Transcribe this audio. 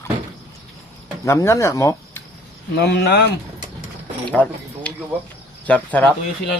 Namnam na mo. Nam-nam. Sarap, sarap. Tuyo sila.